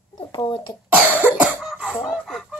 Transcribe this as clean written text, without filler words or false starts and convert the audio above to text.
แล้วก็จะ